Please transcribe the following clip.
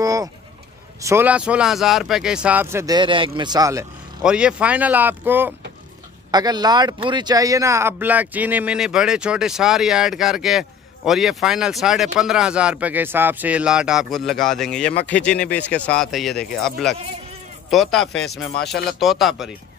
को 16-16 हज़ार रुपये के हिसाब से दे रहे हैं, एक मिसाल है। और ये फाइनल आपको अगर लाट पूरी चाहिए ना, अबलक चीनी मिनी बड़े छोटे सारी ऐड करके, और ये फाइनल 15,500 रुपये के हिसाब से ये लाट आपको लगा देंगे। ये मक्खी चीनी भी इसके साथ है। ये देखिए अबलक तोता फेस में माशाल्लाह तोता परी।